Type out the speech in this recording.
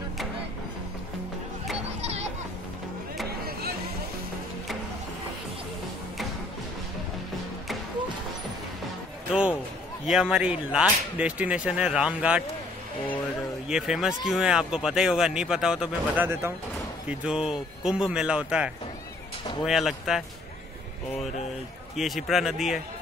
तो ये हमारी लास्ट डेस्टिनेशन है रामघाट। और ये फेमस क्यों है आपको पता ही होगा, नहीं पता हो तो मैं बता देता हूँ कि जो कुंभ मेला होता है वो यहाँ लगता है। और ये शिप्रा नदी है।